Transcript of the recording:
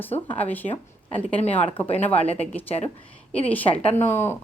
ఆ విషయం, అందుకని మేము అడగకపోయినా వాళ్ళే తగ్గించారు. ఇది షెల్టన్.